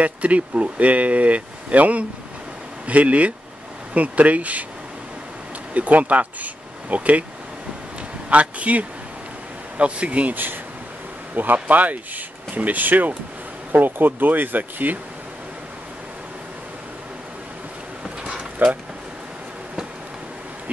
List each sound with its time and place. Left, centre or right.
0.0 s speech: right
5.8 s speech: right
8.3 s speech: right
10.3 s speech: right
11.3 s speech: right
18.2 s a sound: right